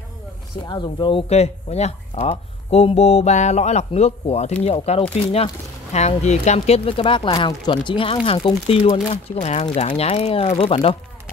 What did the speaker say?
Sẽ dùng cho ok các nhá. Đó, combo 3 lõi lọc nước của thương hiệu Karofi nhá. Hàng thì cam kết với các bác là hàng chuẩn chính hãng, hàng công ty luôn nhá, chứ không phải hàng giả nhái vớ vẩn đâu.